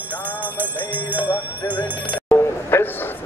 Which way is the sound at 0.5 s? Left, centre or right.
Right.